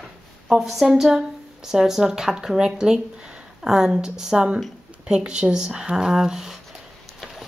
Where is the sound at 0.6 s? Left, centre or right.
Centre.